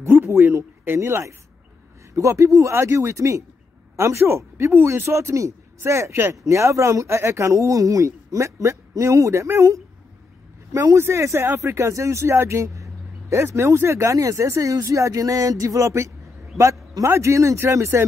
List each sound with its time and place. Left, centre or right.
0.1 s a man's voice: right
11.0 s speech: right
16.5 s speech: centre
17.0 s a man's voice: right